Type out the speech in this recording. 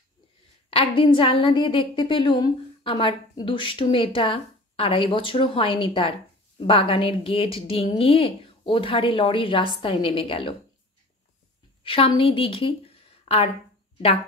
একদিন জানলা দিয়ে দেখতে পেলুম আমার দুষ্টু মেয়েটা, 2.5 বছরও হয়নি তার, বাগানের গেট ডিঙিয়ে ওধারে লরির রাস্তায় নেমে গেল। সামনেই দিঘি, আর।